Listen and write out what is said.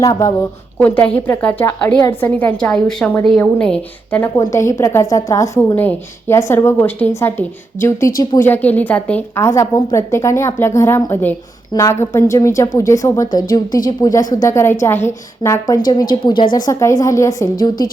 लाभावं, कोणत्याही प्रकारच्या अडीअडचणी त्यांच्या आयुष्यामध्ये येऊ नये, त्यांना कोणत्याही प्रकारचा त्रास होऊ नये, या सर्व गोष्टींसाठी ज्योतीची पूजा केली जाते. आज आपण प्रत्येकाने आपल्या घरामध्ये नागपंचमीच्या पूजेसोबतच ज्योतीची पूजासुद्धा करायची आहे. नागपंचमीची पूजा जर सकाळी झाली असेल, ज्योतीची.